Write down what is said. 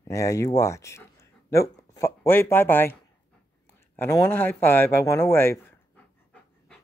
Yeah, you watch. Nope. Wait, bye-bye. I don't want a high five. I want a wave.